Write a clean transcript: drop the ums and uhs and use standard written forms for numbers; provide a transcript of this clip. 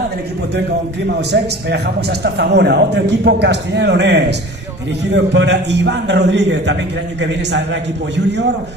Del equipo Telecom Clima Osex viajamos hasta Zamora, otro equipo castellano-leonés, dirigido por Iván Rodríguez, también que el año que viene saldrá equipo junior.